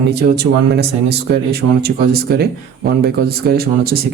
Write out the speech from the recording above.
নিচে হচ্ছে 1 minus sine square A সমান হচ্ছে cos square A, 1 by cos square A সমান হচ্ছে।